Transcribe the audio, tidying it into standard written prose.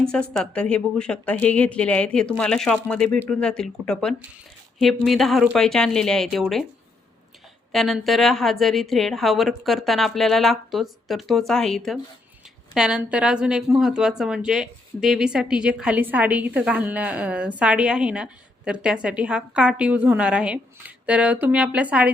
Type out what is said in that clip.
असतात, तर हे बघू शकता, हे घेतलेले आहेत. हे तुम्हाला शॉपमध्ये भेटून जातील कुठं पण. हे मी 10 रुपयाचे आणलेले आहेत एवढे. त्यानंतर हा जरी थ्रेड, हा वर्क करताना आपल्याला लागतोच, तर तोच आहे इथं. त्यानंतर अजून एक महत्त्वाचं म्हणजे देवीसाठी जे खाली साडी इथं घालणं साडी आहे ना, तर त्यासाठी हा काठ यूज होणार आहे. तर तुम्ही आपल्या साडी.